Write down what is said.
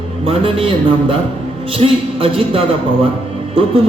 माननीय नामदार श्री अजितदादा पवार, उप.